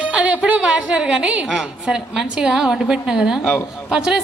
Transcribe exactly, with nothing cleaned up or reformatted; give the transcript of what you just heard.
అది ఎప్పుడూ మార్చారు కానీ ఆ. సరే, మంచిగా వండి పెట్టినా కదా. అవు. పచ్చడి.